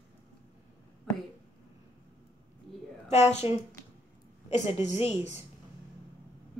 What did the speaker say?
Wait. Yeah. Fashion is a disease.